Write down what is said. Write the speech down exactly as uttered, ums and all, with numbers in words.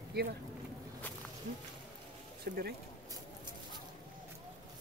Ева, собирай.